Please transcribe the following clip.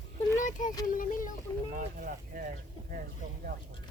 คุณลูกเธอทำอะไรไม่รู้คุณแม่ มาสลับแค่ตรงยากผม